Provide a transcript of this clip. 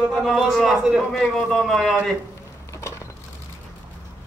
かの申しまする。嫁ご殿より。